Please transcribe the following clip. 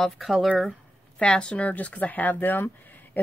Color fastener just because I have them.